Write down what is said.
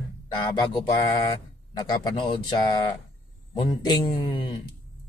Na bago pa nakapanood sa munting.